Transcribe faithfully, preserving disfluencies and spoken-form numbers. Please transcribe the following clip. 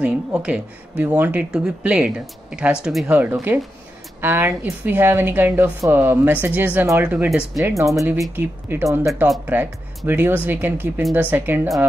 Okay, we want it to be played, it has to be heard. Okay, and if we have any kind of uh, messages and all to be displayed, normally we keep it on the top track. Videos we can keep in the second uh,